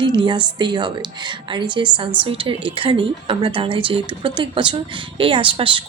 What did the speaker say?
নিয়ে আসতেই হবে। আর এই যে সানসুইটের এখানেই আমরা দাঁড়াই, যেহেতু প্রত্যেক বছর এই আশপাশ।